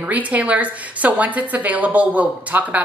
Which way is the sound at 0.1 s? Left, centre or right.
Centre.